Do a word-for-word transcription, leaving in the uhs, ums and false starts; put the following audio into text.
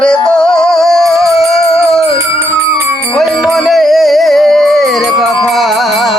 রে তোর ওই মনের কথা।